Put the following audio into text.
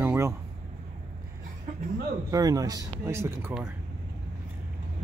Wheel. Very nice, nice looking car.